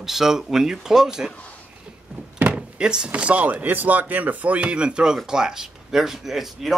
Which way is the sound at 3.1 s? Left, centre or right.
Right.